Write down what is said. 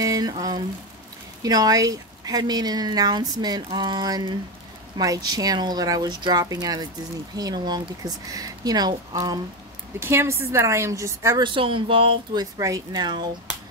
You know, I had made an announcement on my channel that I was dropping out of Disney Paintalong because, you know, the canvases that I am just ever so involved with right now,